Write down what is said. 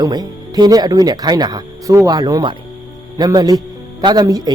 လုံးမယ်ထင်တဲ့အတွေးနဲ့ခိုင်းတာဟာစိုးဝါလွန်းပါတယ်။နံပါတ်၄သားသမီးအိမ်။